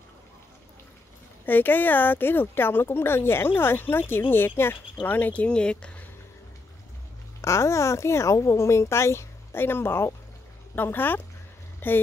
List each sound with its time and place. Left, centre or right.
1.4 s speech: left
7.4 s speech: left